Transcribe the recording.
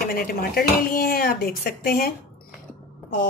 मैंने टमाटर ले लिए हैं, आप देख सकते हैं। और